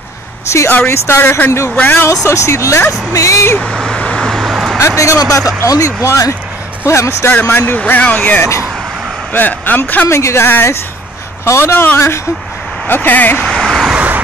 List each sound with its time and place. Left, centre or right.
0.5 s a man's voice: left
2.2 s a man's voice: left
3.5 s vehicle: centre
4.4 s vehicle: centre
4.7 s a man's voice: left
6.8 s a man's voice: left
7.4 s speech: left
9.3 s speech: left
10.0 s speech: left
13.4 s vehicle: centre
13.9 s vehicle: right